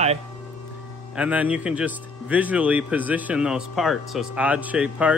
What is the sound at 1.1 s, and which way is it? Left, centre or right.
Speech, centre.